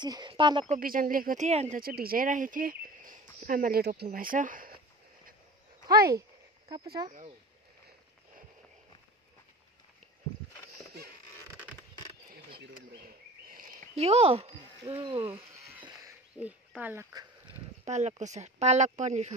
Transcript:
पालकको बिजन लिएको थिएँ, अन्त चाहिँ भिजाइराखेको थिएँ, आमाले रोप्नु भएछ। खै कहाँ पो छ यो? ए पालकको छ, पालक पनिर।